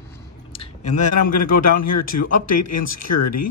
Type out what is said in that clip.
And then I'm going to go down here to update and security.